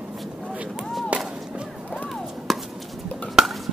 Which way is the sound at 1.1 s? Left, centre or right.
Right.